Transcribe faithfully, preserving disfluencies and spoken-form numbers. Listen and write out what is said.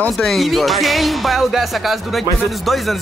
Não tem. E ninguém vai alugar essa casa durante pelo menos dois anos.